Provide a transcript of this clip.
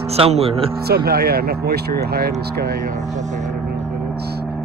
Somewhere. Somehow, yeah, enough moisture high in the sky, or something, I don't know. But it's.